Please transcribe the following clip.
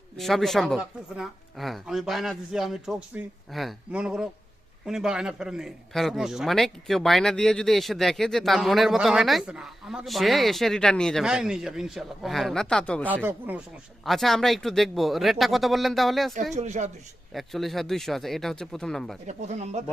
সবই সম্ভব। লাগতেছে না। হ্যাঁ। আমি বায়না দিছি, আমি ঠকছি। হ্যাঁ। মনে করো উনি বায়না ফেরত নিয়ে ফেরত নিয়ে যাবে। মানে কেউ বায়না দিয়ে যদি এসে দেখে যে তার মনের মতো হয় নাই, সে এসে রিটার্ন নিয়ে যাবে টাকা। হ্যাঁ, নিয়ে যাবে ইনশাল্লাহ। হ্যাঁ, না তা তো অবশ্যই। তা তো কোনো সমস্যা নেই। আচ্ছা, আমরা একটু দেখবো রেটটা কত বললেন তাহলে আজকে? 41,200। 41,200। আচ্ছা, এটা হচ্ছে প্রথম নাম্বার। এটা প্রথম নাম্বার।